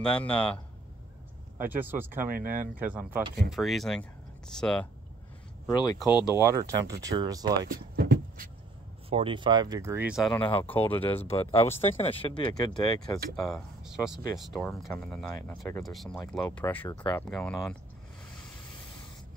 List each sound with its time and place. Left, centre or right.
0.0 s speech: centre
1.6 s speech: centre
2.3 s speech: right
2.8 s speech: centre
6.0 s speech: centre
6.3 s speech: centre
7.7 s speech: right
9.1 s speech: right; by 10.4 s centre
10.4 s speech: left
13.4 s speech: centre